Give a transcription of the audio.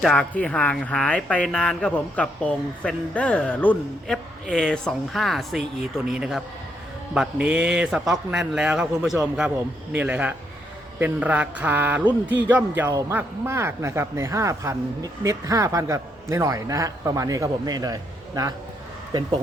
จากที่ห่างหายไปนานครับผมกับโป่ง Fender รุ่น FA 25 CE ตัวนี้นะครับ บัดนี้สต็อกแน่นแล้วครับคุณผู้ชมครับผมนี่เลยครับ เป็นราคารุ่นที่ย่อมเยามากๆนะครับใน 5,000 นิดๆ5,000 กับหน่อยๆนะฮะประมาณนี้ครับผมนี่เลยนะ เป็นโป่ง